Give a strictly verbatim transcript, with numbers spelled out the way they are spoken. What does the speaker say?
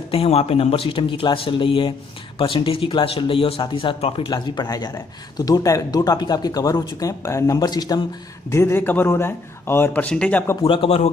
सकते हैं वहाँ पे नंबर सिस्टम की क्लास चल रही है, परसेंटेज की क्लास चल रही है और साथ ही साथ प्रॉफिट लॉस भी पढ़ाया जा रहा है। तो दो दो टॉपिक आपके कवर हो चुके हैं। नंबर सिस्टम धीरे धीरे कवर हो रहा है और परसेंटेज आपका पूरा कवर हो।